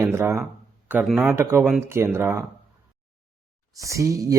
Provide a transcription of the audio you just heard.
ಕೇಂದ್ರ, ಕರ್ನಾಟಕ ಒಂದು ಕೇಂದ್ರ, ಸಿ.